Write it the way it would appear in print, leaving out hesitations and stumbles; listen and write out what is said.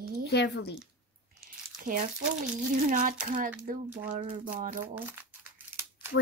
Carefully. Carefully, do not cut the water bottle.